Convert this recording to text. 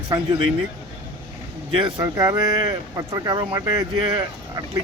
સાંજે દૈનિક જે સરકારે પત્રકારો માટે જે આટલી